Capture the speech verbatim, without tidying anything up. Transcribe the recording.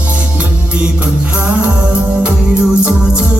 นั้นมีปัญหาไม่รู้เธอจะ